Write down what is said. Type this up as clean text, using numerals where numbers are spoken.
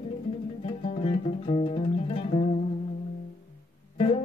(no speech)